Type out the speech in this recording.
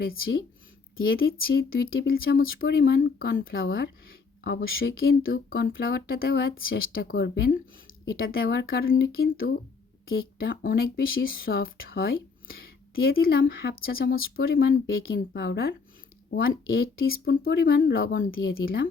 করেছি। দিয়ে দিচ্ছি 2 টেবিল চামচ পরিমাণ কর্নফ্লাওয়ার। অবশ্যই কিন্তু কর্নফ্লাওয়ারটা দেওয়ার চেষ্টা করবেন, এটা দেওয়ার কারণে কিন্তু কেকটা অনেক বেশি সফট হয়। দিয়ে দিলাম হাফ চা চামচ পরিমাণ baking powder, 1/8 teaspoon পরিমাণ লবণ দিয়ে দিলাম।